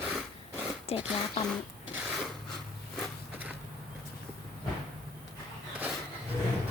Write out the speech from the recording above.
7แล้วตอนนี้